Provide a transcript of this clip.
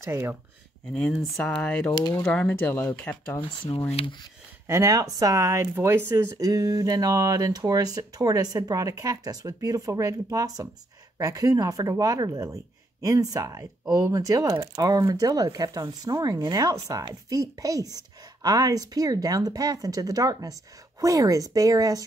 tail. And inside, old Armadillo kept on snoring. And outside, voices oohed and awed, and Tortoise had brought a cactus with beautiful red blossoms. Raccoon offered a water lily. Inside, old Armadillo kept on snoring, and outside, feet paced, eyes peered down the path into the darkness. Where is Bear? Asked